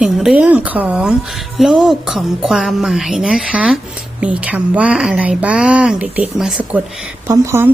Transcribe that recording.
ถึงเรื่องของโลกของความหมายนะคะ มีคำว่าอะไรบ้าง เด็กๆมาสะกดพร้อมๆ